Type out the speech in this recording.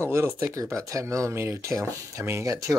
A little thicker, about 10 millimeter too. I mean, you got two.